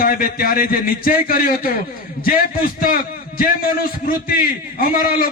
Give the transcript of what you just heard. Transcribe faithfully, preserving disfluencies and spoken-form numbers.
સાહેબે ત્યારે જે નિશ્ચય કર્યો હતો, જે પુસ્તક, જે મનુસ્મૃતિ અમારા લોકો.